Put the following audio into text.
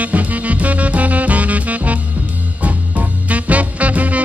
(no speech)